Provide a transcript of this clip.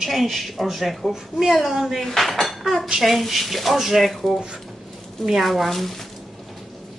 Część orzechów mielonych, a część orzechów miałam.